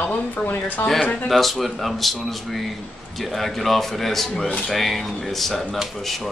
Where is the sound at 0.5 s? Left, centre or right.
Left.